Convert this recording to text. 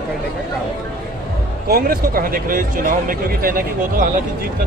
करने का काम करेंगे। कांग्रेस को कहाँ देख रहे हो इस चुनाव में, क्योंकि कहना कि वो तो हालांकि जीत का।